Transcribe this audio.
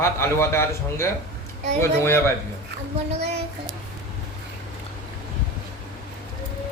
ভাত, আলু ভাতে আছে সঙ্গে, পুরো জমে যাবে আজকে। বন্ধ করে।